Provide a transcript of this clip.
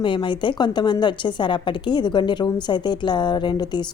మేమైతే కొంతమంది వచ్చేసారు అప్పటికి. ఇదిగోండి రూమ్స్ అయితే ఇట్లా రెండు.